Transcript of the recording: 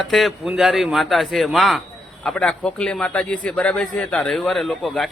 સાથે પૂંજારી માતા છે માં, આપણે આ ખોખલી માતાજી છે, બરાબર છે. તો આ રવિવારે લોકો ગાંઠ.